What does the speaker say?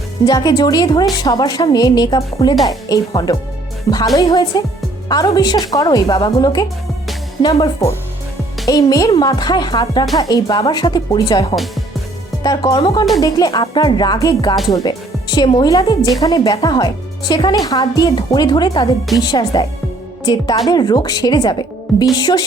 যাকে জড়িয়ে ধরে সবার সামনে নেকাব খুলে দেয় এই ভণ্ড। ভালোই হয়েছে, আরও বিশ্বাস করো এই বাবাগুলোকে। নাম্বার 4, এই মেয়ের মাথায় হাত রাখা এই বাবার সাথে পরিচয় হন। তার কর্মকাণ্ড দেখলে আপনার রাগে গা জ্বলবে। সে মহিলাদের যেখানে ব্যথা হয় সেখানে হাত দিয়ে ধরে ধরে তাদের বিশ্বাস দেয় যে তাদের রোগ সেরে যাবে। বিশ্ব।